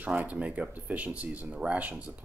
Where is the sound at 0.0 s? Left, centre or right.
Right.